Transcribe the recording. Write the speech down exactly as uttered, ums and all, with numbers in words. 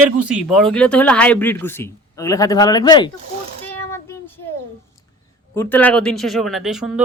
কুচি বড়গুলো তো হলো হাইব্রিড কুচি, ওগুলো খাতে ভালো লাগবে? তো করতে আমার দিন শেষ। ঘুরতে লাগো, দিন শেষ হবে না, দে সুন্দর।